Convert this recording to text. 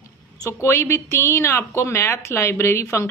सो कोई भी तीन आपको math library function.